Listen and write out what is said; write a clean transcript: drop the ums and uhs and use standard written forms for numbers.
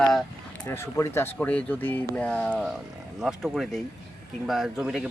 সুপারি চাষ করে যদি নষ্ট করে দেই কিংবা জমিটাকে।